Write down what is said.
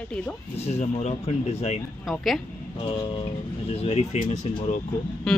ಇದು This is a Moroccan design. Okay. It is very famous in Morocco.